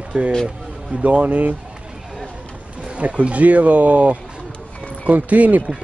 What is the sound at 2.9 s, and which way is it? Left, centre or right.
Speech, right.